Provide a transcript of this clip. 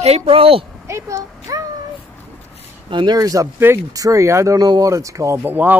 April! April, hi! And there's a big tree. I don't know what it's called, but wow.